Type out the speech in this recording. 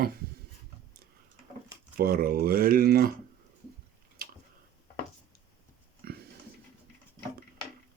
Паралельно.